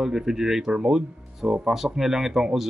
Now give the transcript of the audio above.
Refrigerator mode. So, pasok nyo lang itong.